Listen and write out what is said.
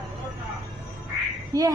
ये।